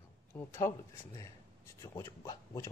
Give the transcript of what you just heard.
このタオルですね。ちょっとごちゃごちゃ。